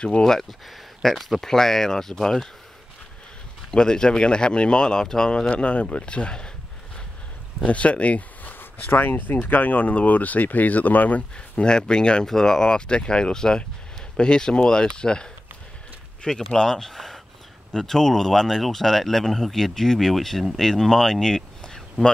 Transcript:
Well, that's the plan, I suppose. Whether it's ever going to happen in my lifetime, I don't know, but there's certainly strange things going on in the world of CPs at the moment, and have been going for the last decade or so. But here's some more of those trigger plants. The taller of the one, there's also that Leeuwenhoekia dubia, which is minute.